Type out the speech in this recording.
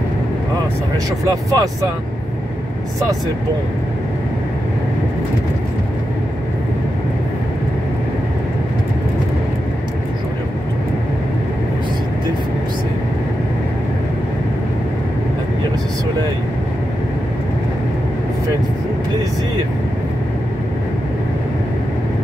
Ah, ça réchauffe la face, hein. Ça, c'est bon. Toujours les routes aussi défoncées. Admirez ce soleil. Faites-vous plaisir.